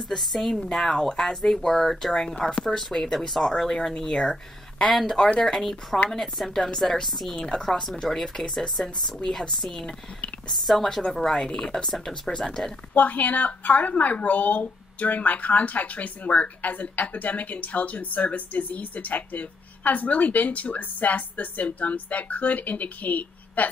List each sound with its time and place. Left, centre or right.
0.1 s speech: centre
7.4 s speech: centre
10.5 s a woman's voice: centre
12.9 s a woman's voice: left